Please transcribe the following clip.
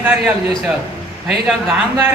కార్యాలు చేశారు. పైగా గాంధారి.